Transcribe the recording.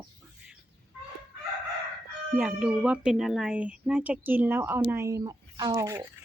อยากดูว่าเป็นอะไร น่าจะกินแล้วเอาในมาเอา